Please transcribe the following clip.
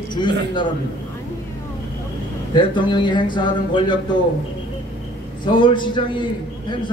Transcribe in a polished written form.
주인인 나라입니다. 대통령이 행사하는 권력도 서울시장이 행사.